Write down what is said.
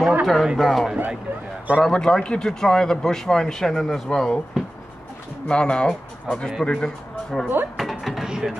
More toned down. But I would like you to try the Bushvine Chenin as well. Now. I'll just put it in. What?